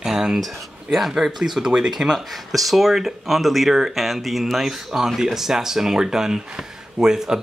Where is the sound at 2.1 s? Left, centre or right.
Centre.